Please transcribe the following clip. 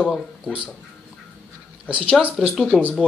Вкуса. А сейчас приступим к сбору.